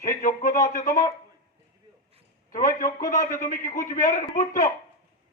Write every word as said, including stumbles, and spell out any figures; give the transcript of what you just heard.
সেই যোগ্যতা আছে তোমার? তোমার যোগ্যতা আছে? তুমি কি কুচবিহারের পুত্র?